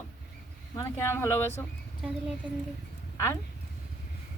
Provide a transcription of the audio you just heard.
মানে কেন ভালোবাসো? চকলেট এনে। আর?